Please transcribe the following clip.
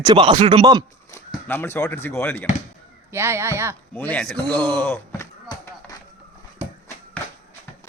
Pass കിട്ടുമ്പം നമ്മൾ shot അടിച്ച് ഗോൾ അടിക്കണം. Yeah. മൂന്ന് chance. Go.